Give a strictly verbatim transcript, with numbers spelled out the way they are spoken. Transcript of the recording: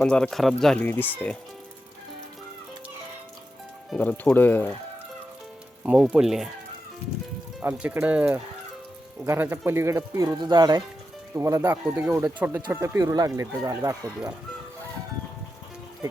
पण जरा खराब झाली दिसते, जरा थोडं मऊ पडले. आमच्याकडं घराच्या पलीकडं पेरूचं झाड आहे, तुम्हाला दाखवतो की एवढं छोटं छोटं पेरू लागले तर झाड दाखवतो जरा. हे.